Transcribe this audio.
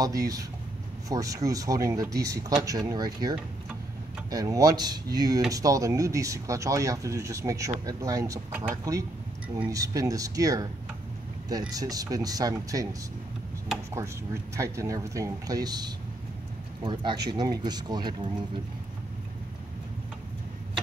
All these four screws holding the DC clutch in right here. And once you install the new DC clutch, all you have to do is just make sure it lines up correctly. And when you spin this gear, that it spins simultaneously. So of course, retighten everything in place. Or actually, let me just go ahead and remove it.